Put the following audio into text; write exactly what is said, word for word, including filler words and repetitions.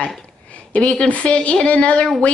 If you can fit in another weight.